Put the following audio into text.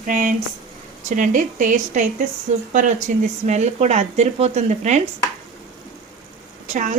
Friends చూడండి, taste అయితే super వచ్చింది. స్మెల్ కూడా అద్దరిపోతుంది ఫ్రెండ్స్. చాలా.